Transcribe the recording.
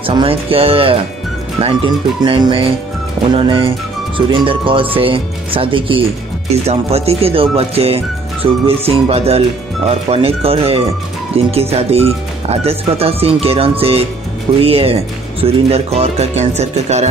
सम्मानित किया गया। 1959 में उन्होंने सुरिंदर कौर से शादी की। इस दंपति के दो बच्चे सुखबीर सिंह बादल और परनीत कौर है, जिनकी शादी आदर्श प्रताप सिंह केरन से हुई है। सुरिंदर कौर का कैंसर के कारण।